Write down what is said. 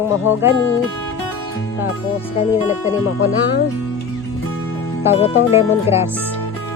Mahogany. Tapos kanina nagtanim ako ng tawag to, lemongrass.